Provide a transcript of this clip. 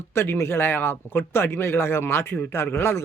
கொத்து அடிமைகளாக மாற்றி விட்டார்கள். அது.